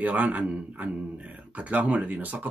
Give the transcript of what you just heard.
إيران عن قتلاهم الذين سقطوا.